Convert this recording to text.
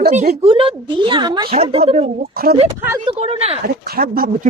তুমি এগুলো দিয়ে আমার সাথে খারাপ ভাববে, ও খারাপ। তুমি ফালতু করো না। আরে খারাপ ভাববে। তুই।